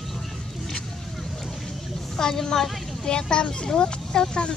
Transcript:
ក៏មកវាតាមស្រួលទៅតាម។